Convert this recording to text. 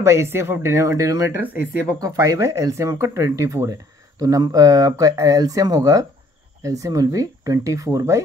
By HCF of denominators, HCF आपका 5 है, LCM आपका 24 है, तो आपका LCM होगा, LCM will be 24 by।